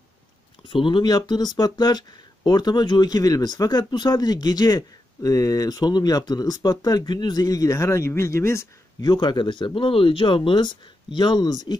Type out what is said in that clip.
Solunum yaptığını ispatlar. Ortama CO2 verilmesi. Fakat bu sadece gece solunum yaptığını ispatlar. Gündüzle ilgili herhangi bir bilgimiz yok arkadaşlar. Bundan dolayı cevabımız yalnız